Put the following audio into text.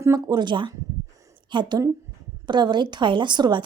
ऊर्जा ह्यातून प्रवरित व्हायला सुरुवात.